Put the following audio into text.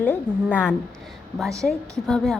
নান বাসায় কীভাবে।